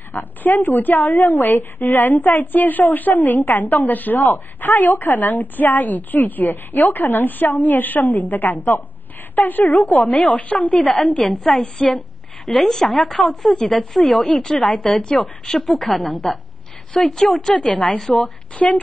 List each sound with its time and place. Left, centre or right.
0.1 s a woman's voice: left
11.2 s a woman's voice: centre
11.6 s speech: centre
12.4 s a woman's voice: centre
18.6 s a woman's voice: left